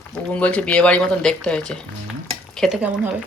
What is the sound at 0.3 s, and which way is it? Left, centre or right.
Speech, centre.